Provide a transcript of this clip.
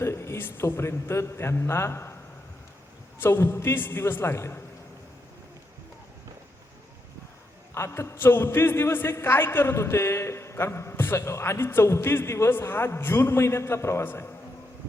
तोपर्यंत त्यांना 34 दिवस लागले. आता 34 दिवस हे काय करत होते? कारण आणि 34 दिवस हा जून महिन्यातला प्रवास आहे.